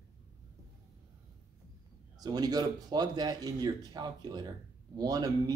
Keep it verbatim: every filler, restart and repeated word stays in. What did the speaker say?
So when you go to plug that in your calculator, one immediately.